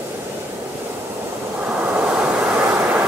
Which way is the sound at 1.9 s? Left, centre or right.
Centre.